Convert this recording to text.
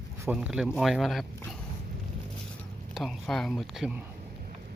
ฝนก็เริ่มอ้อยมาแล้วครับ ท้องฟ้ามืดครึ้ม